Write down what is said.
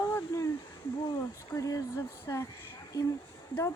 Холодно було, скоріш за все, і добре.